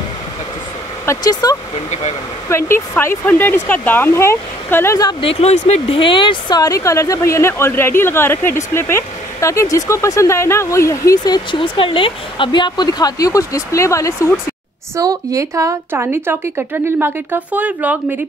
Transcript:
2500। 2500 इसका दाम है। कलर्स आप देख लो, इसमें ढेर सारे कलर्स है, भैया ने ऑलरेडी लगा रखे हैं डिस्प्ले पे, ताकि जिसको पसंद आए ना वो यहीं से चूज़ कर ले। अभी आपको दिखाती हूँ कुछ डिस्प्ले वाले सूट्स। ये था चांदनी चौक के कटरा नील मार्केट का फुल व्लॉग। मेरी।